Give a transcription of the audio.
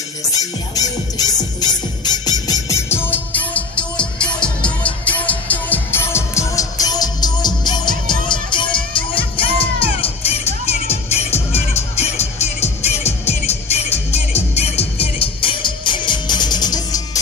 Missy Elliott exclusive.